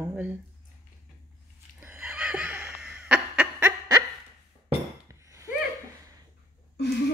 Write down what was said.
Vel.